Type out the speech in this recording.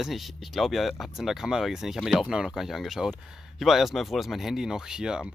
Weiß nicht, ich glaube, ihr habt es in der Kamera gesehen. Ich habe mir die Aufnahme noch gar nicht angeschaut. Ich war erstmal froh, dass mein Handy noch hier am